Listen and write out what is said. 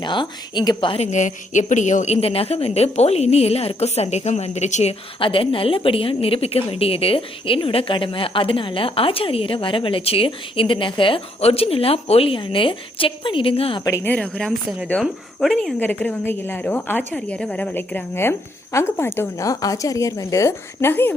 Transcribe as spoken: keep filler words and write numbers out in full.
இங்க பாருங்க, எப்படியோ இந்த நகை வந்து போலின்னு எல்லாருக்கும் சந்தேகம் வந்துருச்சு. அதை நல்லபடியா நிரூபிக்க வேண்டியது என்னோட கடமை. அதனால ஆச்சாரியரை வரவழைச்சு இந்த நகை ஒரிஜினலா போலியான்னு செக் பண்ணிடுங்க அப்படின்னு ரகுராம் சொன்னதும் உடனே அங்க இருக்கிறவங்க எல்லாரும் ஆச்சாரியாரை வரவழைக்கிறாங்க. அங்க பார்த்தோம்னா ஆச்சாரியார் வந்து நகையை